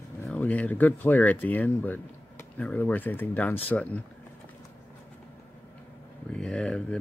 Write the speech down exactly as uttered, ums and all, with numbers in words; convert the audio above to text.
Well, we had a good player at the end, but not really worth anything. Don Sutton. We have the